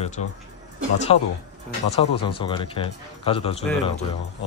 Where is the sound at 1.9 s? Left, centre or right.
Centre.